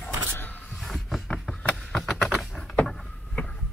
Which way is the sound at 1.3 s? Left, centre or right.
Centre.